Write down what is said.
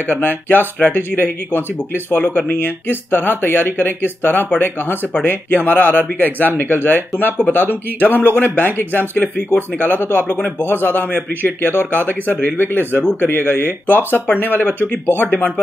करना है, क्या स्ट्रेटेजी रहेगी, कौन सी book list follow करनी है, किस तरह तैयारी करें, किस तरह पढ़ें, कहां से पढ़ें कि हमारा आरआरबी का एग्जाम निकल जाए। तो मैं आपको बता दूं कि जब हम लोगों ने बैंक एग्जाम्स के लिए फ्री कोर्स निकाला था तो आप लोगों ने बहुत ज्यादा हमें अप्रिशिएट किया था और कहा था कि सर रेलवे के लिए जरूर करिएगा ये। तो आप सब पढ़ने वाले बच्चों की बहुत डिमांड पर।